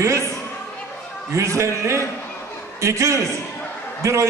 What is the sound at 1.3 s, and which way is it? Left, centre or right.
A man's voice, right.